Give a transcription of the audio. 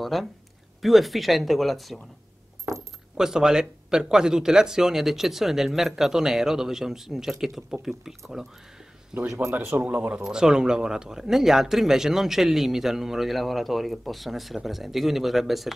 Più efficiente quell'azione. Questo vale per quasi tutte le azioni, ad eccezione del mercato nero, dove c'è un cerchietto un po' più piccolo. Dove ci può andare solo un lavoratore. Solo un lavoratore. Negli altri invece non c'è limite al numero di lavoratori che possono essere presenti, quindi potrebbe esserci.